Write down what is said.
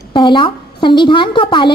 पहला, संविधान का पालन।